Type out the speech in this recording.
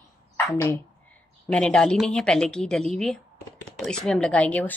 मैंने डाली नहीं है, पहले की डली हुई है। तो इसमें हम लगाएंगे वो।